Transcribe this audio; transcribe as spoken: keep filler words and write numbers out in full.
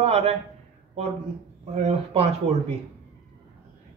आ रहा है और पाँच वोल्ट भी।